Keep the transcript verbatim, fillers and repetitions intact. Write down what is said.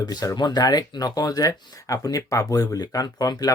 বিচাৰোঁ। মই ডাইৰেক্ট নকওঁ যে আপুনি পাবই বুলি, কাৰণ form fill up.